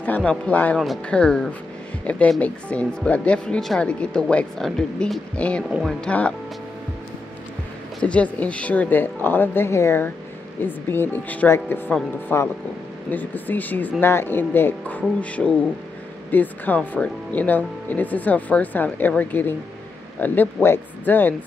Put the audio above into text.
Kind of apply it on a curve, if that makes sense. But I definitely try to get the wax underneath and on top to just ensure that all of the hair is being extracted from the follicle. And as you can see, she's not in that crucial discomfort, you know. And this is her first time ever getting a lip wax done.